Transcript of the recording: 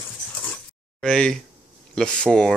Ray LaFour.